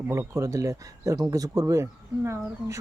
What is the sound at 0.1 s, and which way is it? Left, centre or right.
Speech, right.